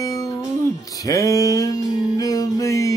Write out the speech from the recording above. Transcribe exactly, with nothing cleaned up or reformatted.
Tenderly.